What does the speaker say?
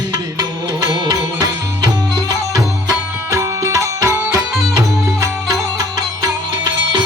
રે લો.